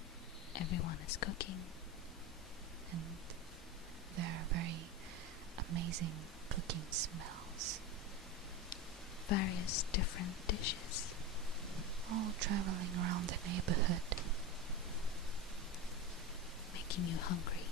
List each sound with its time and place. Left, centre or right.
0.5 s speech: left
4.1 s speech: right
9.3 s speech: left
12.1 s speech: right
16.7 s whispering: left